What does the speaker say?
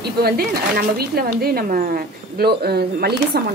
இப்போ வந்து நம்ம வீட்டில் வந்து நம்ம மளிகை சாமான்.